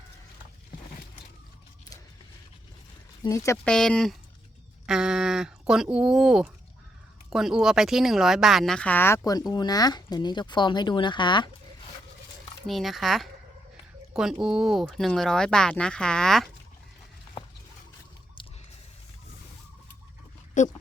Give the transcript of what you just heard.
อันนี้จะเป็น กวนอู กวนอูเอาไปที่100 บาทนะคะ กวนอูนะ เดี๋ยวนี้จะฟอร์มให้ดูนะคะ นี่นะคะ กวนอู100 บาทนะคะ อึบ